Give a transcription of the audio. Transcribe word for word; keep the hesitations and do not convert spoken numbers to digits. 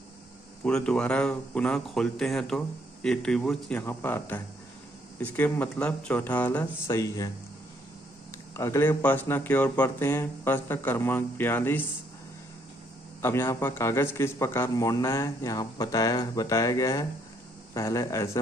पूरा दोबारा पुनः खोलते हैं तो ये त्रिभुज यहाँ पर आता है। इसके मतलब चौथा वाला सही है। अगले प्रश्न की ओर बढ़ते हैं। प्रश्न क्रमांक बयालीस। अब यहाँ पर कागज किस प्रकार मोड़ना है यहाँ बताया बताया गया है। पहले ऐसे।